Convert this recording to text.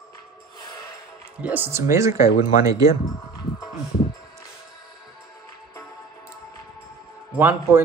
Yes, it's amazing. I win money again. 1.